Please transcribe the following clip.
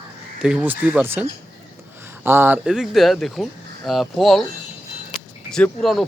দেখে বুঝতেই পারছেন। আর এদিক দিয়ে দেখুন ফল, যে পুরানো।